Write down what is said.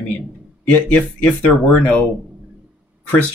I mean, if there were no Christian